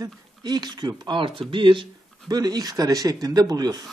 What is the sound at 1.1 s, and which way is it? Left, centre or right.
Speech, right.